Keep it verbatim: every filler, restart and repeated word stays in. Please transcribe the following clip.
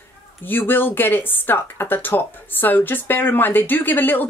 You will get it stuck at the top. So just bear in mind, they do give a little